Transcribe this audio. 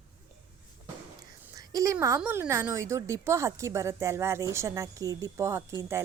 ಇಲ್ಲಿ ಮಾಮೂಲು ನಾನು ಇದು ಡಿಪೋ ಅಕ್ಕಿ ಬರುತ್ತೆ ಅಲ್ವಾ, ರೇಷನ್ ಅಕ್ಕಿ, ಡಿಪೋ ಅಕ್ಕಿ ಅಂತ.